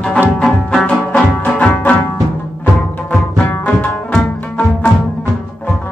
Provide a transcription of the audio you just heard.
(no speech)